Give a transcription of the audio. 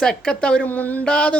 സെക്കത്ത് അവർ മുണ്ടാതെ.